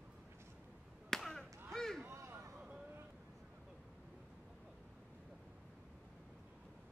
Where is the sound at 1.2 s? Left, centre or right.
Centre.